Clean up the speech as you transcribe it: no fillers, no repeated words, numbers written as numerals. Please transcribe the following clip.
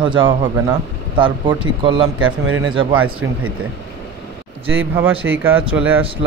যাওয়া হবে না। তারপর ঠিক করলাম ক্যাফে মেরিনে যাব আইসক্রিম খাইতে। যেই ভাবা সেই কাজ, চলে আসলাম।